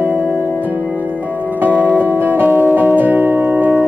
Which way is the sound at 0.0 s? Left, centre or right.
Right.